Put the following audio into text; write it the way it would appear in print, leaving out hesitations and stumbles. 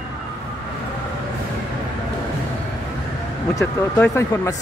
Toda esta información.